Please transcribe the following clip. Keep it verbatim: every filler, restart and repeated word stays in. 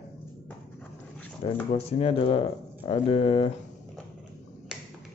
Dan di bawah sini adalah ada.